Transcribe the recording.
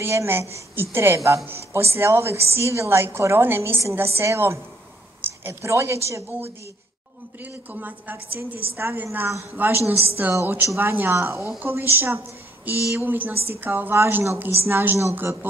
Vrijeme i treba. Poslije ovih sivila i korone mislim da se evo proljeće budi. Ovom prilikom akcent je stavljen na važnost očuvanja okoliša i umjetnosti kao važnog i snažnog.